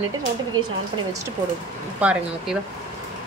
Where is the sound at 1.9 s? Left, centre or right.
Centre.